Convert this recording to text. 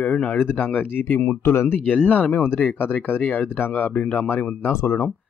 அழுதுட்டாங்க. GB முத்துலேருந்து எல்லாருமே வந்துட்டு கதறி கதறி அழுதுட்டாங்க அப்படின்ற மாதிரி வந்து தான் சொல்லணும்.